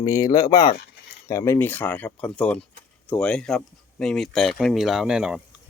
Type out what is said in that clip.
มีเลอะบ้าง แต่ไม่มีขาดครับคอนโซลสวยครับ ไม่มีแตกไม่มีร้าวแน่นอน